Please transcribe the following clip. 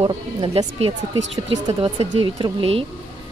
Для специй 1329 рублей.